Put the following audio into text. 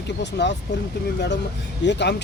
तारखेपासून आजपर्यंत तुम्ही मॅडम एक आमच्या.